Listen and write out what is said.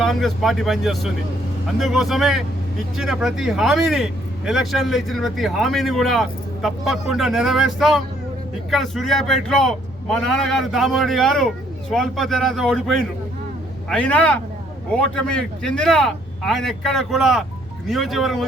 Congress party పనిచేస్తుంది. అందుకోసమే ఇచ్చిన ప్రతి హామీని, ఎలక్షన్లో ఇచ్చిన ప్రతి హామీని కూడా తప్పకుండా నెరవేరుస్తాం. ఇక్కడ సూర్యాపేటలో మా నాన్నగారు దామోదరి గారు స్వల్ప తేడాతో ఓడిపోయినారు. అయినా ఓటమి చెందిన ఆయన ఎక్కడ కూడా నియోజకవర్గం.